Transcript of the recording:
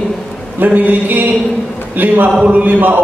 Memiliki 55.